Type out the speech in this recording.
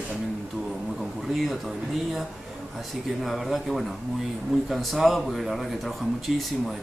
También estuvo muy concurrido todo el día, así que la verdad que bueno, muy, muy cansado porque la verdad que trabajo muchísimo.